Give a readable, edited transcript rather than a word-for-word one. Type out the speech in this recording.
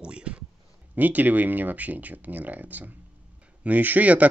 Никелевые мне вообще ничего не нравятся. Но еще я так.